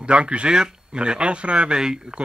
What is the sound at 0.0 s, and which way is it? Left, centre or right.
Speech, right.